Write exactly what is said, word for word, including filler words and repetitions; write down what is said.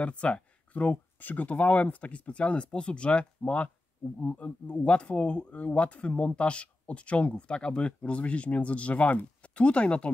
R C, którą przygotowałem w taki specjalny sposób, że ma łatwo, łatwy montaż odciągów, tak aby rozwiesić między drzewami. Tutaj natomiast